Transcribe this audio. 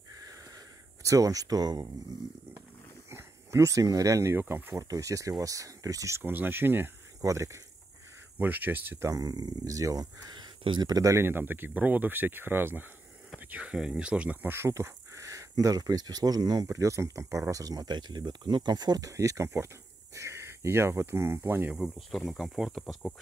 В целом, что плюс именно реально ее комфорт. То есть, если у вас туристического назначения, квадрик большей части там сделан, то есть для преодоления там таких бродов всяких разных, таких несложных маршрутов, даже, в принципе, сложно, но придется вам там пару раз размотать лебедку. Но комфорт есть комфорт. И я в этом плане выбрал сторону комфорта, поскольку